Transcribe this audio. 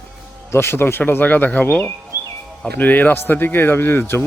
10 শতাংশ একটা জায়গা দেখাবো। আপনি এই রাস্তা দিকে আমি যদি জমি।